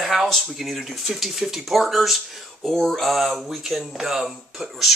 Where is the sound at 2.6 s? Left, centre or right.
Centre.